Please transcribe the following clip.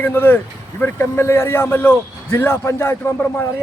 ഇവർക്ക് MLA അറിയാമല്ലോ, ജില്ലാ പഞ്ചായത്ത് മെമ്പർമാർ.